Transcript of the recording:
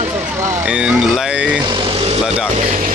In Leh, Ladakh.